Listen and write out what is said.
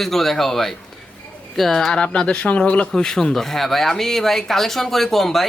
গুলো দেখাবো ভাই। আর আপনাদের সংগ্রহগুলো খুবই সুন্দর। হ্যাঁ ভাই, আমি ভাই কালেকশন করি কম ভাই।